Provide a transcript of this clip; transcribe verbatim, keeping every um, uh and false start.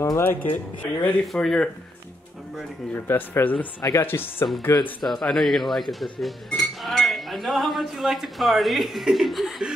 Don't like it. Are you ready for your I'm ready. Your best presents? I got you some good stuff. I know you're gonna like it this year. All right, I know how much you like to party.